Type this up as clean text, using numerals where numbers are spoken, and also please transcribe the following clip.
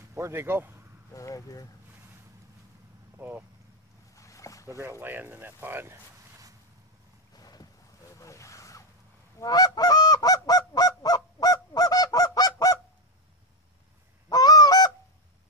Where'd they go? They're right here. Oh, they're gonna land in that pond.